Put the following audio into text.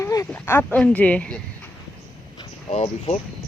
At Onje. Before?